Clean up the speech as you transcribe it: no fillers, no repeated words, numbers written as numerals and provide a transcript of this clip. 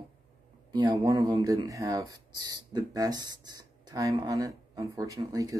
Yeah, one of them didn't have the best time on it, unfortunately, because